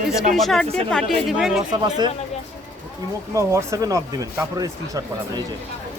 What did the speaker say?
Screenshot দিয়ে পাঠিয়ে দিবেন। হোয়াটসঅ্যাপ আছে, ইমো কিংবা হোয়াটসঅ্যাপে নক দিবেন, কাপড়ের স্ক্রিনশট পাঠাবেন। এই যে।